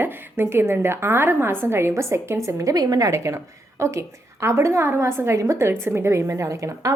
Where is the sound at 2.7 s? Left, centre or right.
Right.